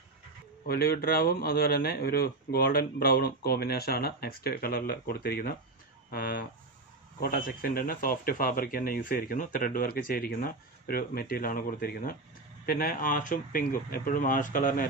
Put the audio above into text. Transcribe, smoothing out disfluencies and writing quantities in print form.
Olive ഡ്രാവും അതുപോലെ തന്നെ ഒരു ഗോൾഡൻ ബ്രൗണും കോമ്പിനേഷനാണ് നെക്സ്റ്റ് കളറിൽ കൊടുത്തിരിക്കുന്നത്. കോട്ട ചെക്സിന്റെ തന്നെ സോഫ്റ്റ് ഫാബ്രിക് തന്നെ യൂസ് ചെയ്തിരിക്കുന്നു. ത്രെഡ് വർക്ക് ചെയ്തിരിക്കുന്ന ഒരു മെറ്റീരിയലാണ് കൊടുത്തിരിക്കുന്നത്. പിന്നെ ആഷും പിങ്കും, എപ്പോഴും ആഷ് കളറിന്.